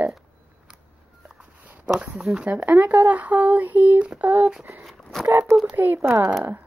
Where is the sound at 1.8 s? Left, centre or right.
Centre.